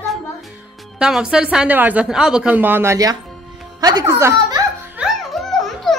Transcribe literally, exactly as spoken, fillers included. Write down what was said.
Tamam, sarı sende var zaten. Al bakalım Banu Alya. Hadi kızlar. Ben, ben bunu.